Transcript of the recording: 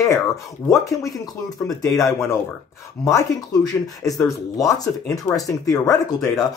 What can we conclude from the data I went over? My conclusion is there's lots of interesting theoretical data,